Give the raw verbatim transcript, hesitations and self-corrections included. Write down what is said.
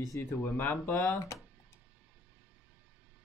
Easy to remember.